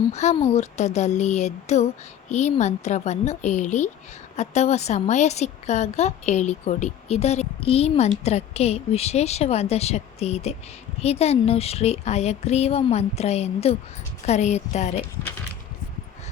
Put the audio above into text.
ಬ್ರಹ್ಮ ಮುಹೂರ್ತದಲ್ಲಿ ಎದ್ದು ಈ ಮಂತ್ರವನ್ನು ಹೇಳಿ ಅಥವಾ ಸಮಯ ಸಿಕ್ಕಾಗ ಹೇಳಿಕೊಡಿ. ಈ ಮಂತ್ರಕ್ಕೆ ವಿಶೇಷವಾದ ಶಕ್ತಿ ಇದೆ. ಇದನ್ನು ಶ್ರೀ ಹಯಗ್ರೀವ ಮಂತ್ರ ಎಂದು ಕರೆಯುತ್ತಾರೆ.